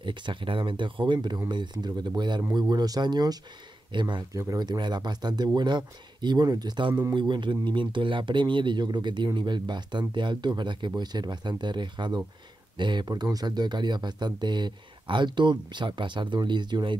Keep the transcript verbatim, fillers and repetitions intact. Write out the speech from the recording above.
exageradamente joven, pero es un mediocentro que te puede dar muy buenos años. Es más, yo creo que tiene una edad bastante buena y bueno, está dando un muy buen rendimiento en la Premier y yo creo que tiene un nivel bastante alto. Es verdad que puede ser bastante arriesgado eh, porque es un salto de calidad bastante alto, pasar de un Leeds United.